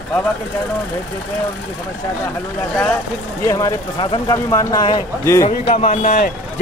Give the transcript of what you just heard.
बाबा के चरणों में भेज देते हैं और उनकी समस्या का हल हो जाता है। ये हमारे प्रशासन का भी मानना है, सभी का मानना है।